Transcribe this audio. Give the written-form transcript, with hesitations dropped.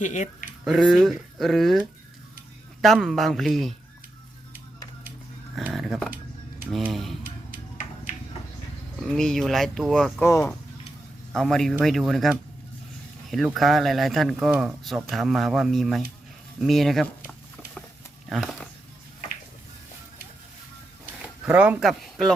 KS หรือตั้มบางพลี นะครับ นี่ มีอยู่หลายตัวก็ เอามารีวิวให้ดูนะครับ เห็นลูกค้าหลาย ๆ ท่านก็สอบถามมาว่ามีไหม มีนะครับ อ่ะ พร้อมกับกล่อง